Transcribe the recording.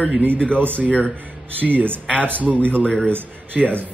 You need to go see her. She is absolutely hilarious. She has